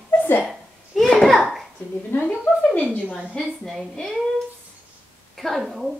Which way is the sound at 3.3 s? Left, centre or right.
Centre.